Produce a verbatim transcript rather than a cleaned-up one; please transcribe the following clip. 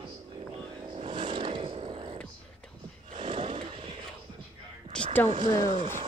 Just don't move.